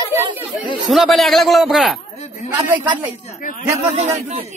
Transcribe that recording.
सुना पहले अगला गोला पकड़ा। काट ले।